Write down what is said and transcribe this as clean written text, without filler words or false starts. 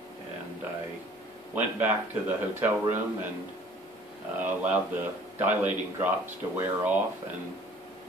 And I went back to the hotel room and allowed the dilating drops to wear off, and